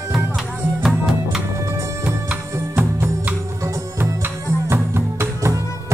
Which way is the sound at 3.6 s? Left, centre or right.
Right.